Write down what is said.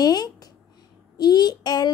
Make, EL।